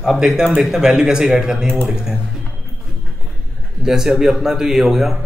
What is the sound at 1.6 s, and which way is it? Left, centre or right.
Speech, centre.